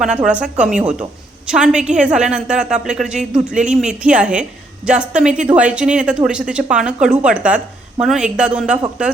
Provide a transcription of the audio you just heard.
थोडासा कमी होतो. छानपैकी हे झाल्यानंतर आता आपल्याकडे जी धुतलेली मेथी आहे, जास्त मेथी धुवायची नाही, तर थोडीशी त्याचे पानं कडू पडतात, म्हणून एकदा दोनदा फक्त.